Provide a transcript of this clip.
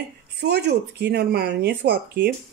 Słodziutki normalnie, słodki.